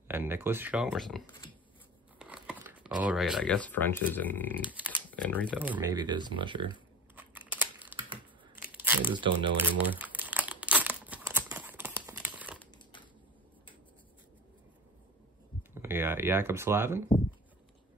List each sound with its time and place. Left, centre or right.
0.1 s speech: centre
4.6 s dog: centre
5.1 s speech: centre
5.5 s speech: centre
7.2 s scissors: centre
8.7 s crumpling: centre
9.1 s speech: centre
9.8 s crumpling: centre
15.7 s speech: centre